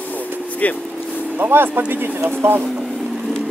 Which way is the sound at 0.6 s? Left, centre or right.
Left.